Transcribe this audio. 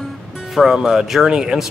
From Journey.